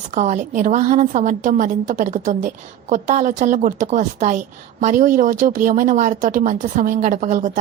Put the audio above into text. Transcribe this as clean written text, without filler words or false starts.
చేసుకోవాలి. నిర్వహణ సామర్థ్యం మరింత పెరుగుతుంది. కొత్త ఆలోచనలు గుర్తుకు వస్తాయి. మరియు ఈరోజు ప్రియమైన వారితోటి మంచి సమయం గడపగలుగుతారు.